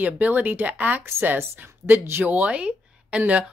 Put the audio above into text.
Ability to access the joy and the